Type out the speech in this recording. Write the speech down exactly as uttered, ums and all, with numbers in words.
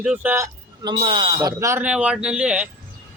ದಿವಸ ನಮ್ಮ ಹದಿನಾರನೇ ವಾರ್ಡ್ನಲ್ಲಿ.